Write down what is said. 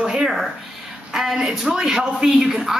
Hair. And it's really healthy. You can